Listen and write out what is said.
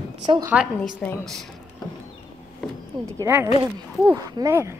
It's so hot in these things. I need to get out of them. Whew, man.